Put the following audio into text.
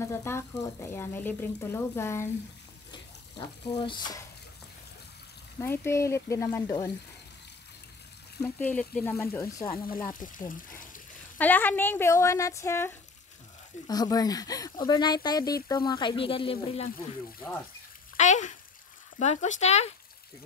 Natatakot. Ayan, may libreng tulugan. Tapos, may toilet din naman doon. May toilet din naman doon sa ano, malapit din. Ala, haning, biuwan not here. Overnight tayo dito, mga kaibigan, libre lang. Ay, Barcos.